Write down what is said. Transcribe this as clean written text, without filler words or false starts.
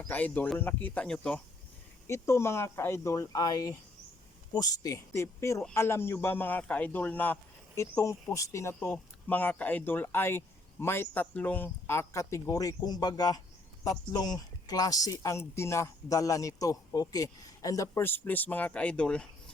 Ka-idol, nakita nyo to? Ito, mga ka-idol, ay poste. Pero alam nyo ba, mga ka-idol, na itong poste na to, mga ka-idol, ay may tatlong kategory. Kung baga tatlong klase ang dinadala nito. Okay. And the first place, mga ka-idol,